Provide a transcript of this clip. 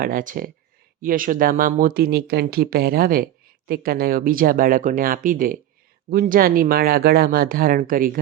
છે. યશોદામાં મોતીની કંઠી પહેરાવે તે કનૈયો બીજા બાળકોને આપી દે. ગુંજાની માળા ગળામાં ધારણ કરી.